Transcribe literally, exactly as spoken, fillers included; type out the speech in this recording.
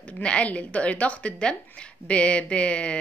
نقلل ض- ضغط الدم ب... ب...